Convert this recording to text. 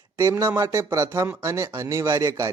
તેમના માટે પ્રથમ અને અનિવાર્ય કાર્ય.